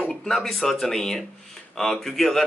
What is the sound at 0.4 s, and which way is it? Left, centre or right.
Speech, centre.